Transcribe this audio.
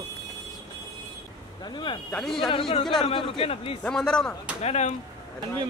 Janvi ma'am, Janvi जी, जानवी जी, रुकिए ना, रुकिए, रुकिए ना प्लीज। मैम अंदर आओ ना। मैडम, जानवी।